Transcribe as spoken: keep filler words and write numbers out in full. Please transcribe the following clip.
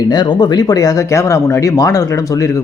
ரொம்ப வெளிப்படையாக கேமரா முன்னாடி மாணவர்களிடம் சொல்லியிருக்க.